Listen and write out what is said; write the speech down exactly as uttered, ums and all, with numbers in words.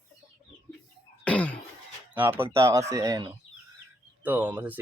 Nakapagtaka kasi, ayan o. Ito, masisi.